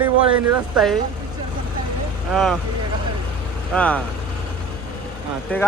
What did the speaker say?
वळणी रस्ता आहे. हा हा हा ते.